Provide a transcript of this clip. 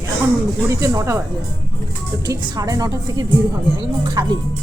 এখন ঘড়িতে 9টা বাজে, তো ঠিক 9:30 থেকে ভিড় হবে, একদম খালি।